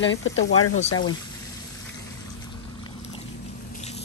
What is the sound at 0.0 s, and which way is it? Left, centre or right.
Speech, left.